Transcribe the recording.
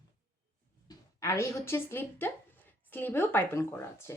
আর এই হচ্ছে স্লিভটা, স্লিভেও পাইপিং করা আছে।